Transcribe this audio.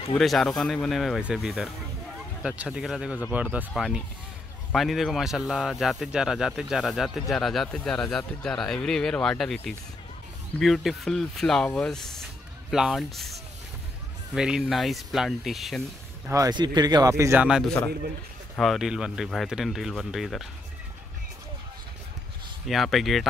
पूरे शाहरुख खान ही बने हुए वैसे भी इधर। तो अच्छा दिख रहा है देखो, ज़बरदस्त पानी पानी देखो माशाल्लाह, जाते जा रहा जाते जा रहा जाते जा रहा जाते जा रहा जाते जा रहा, everywhere water it is. Beautiful flowers, plants, very nice plantation. हाँ ऐसी फिर के वापस जाना है दूसरा। हाँ रील बन रही, बेहतरीन रील बन रही इधर। यहाँ पे गेट।